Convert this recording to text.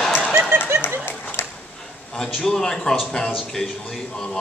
Jewel and I cross paths occasionally on